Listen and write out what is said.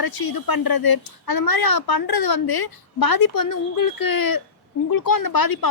அரைச்சி இது பண்றது, அந்த மாதிரி பண்றது வந்து பாதிப்பு வந்து உங்களுக்கும் அந்த பாதிப்பு.